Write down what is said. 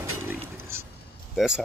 Believe this. That's how.